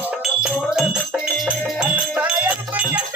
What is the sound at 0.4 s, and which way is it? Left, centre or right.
Jingle bell, centre.